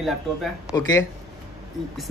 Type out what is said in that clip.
Laptop है। Okay.